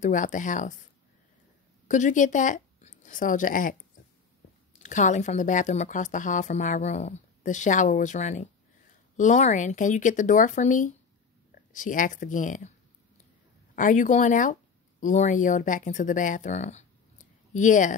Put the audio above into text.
Throughout the house. Could you get that? Soljah asked, calling from the bathroom across the hall from our room. The shower was running. Lauren, can you get the door for me? She asked again. Are you going out? Lauren yelled back into the bathroom. Yeah.